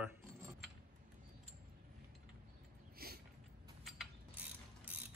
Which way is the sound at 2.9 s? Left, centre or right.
Right.